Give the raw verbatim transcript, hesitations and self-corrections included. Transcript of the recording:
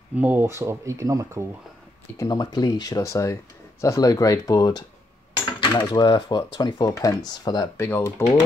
More sort of economical, economically, should I say. So that's low grade board, and that was worth, what, twenty-four pence for that big old board.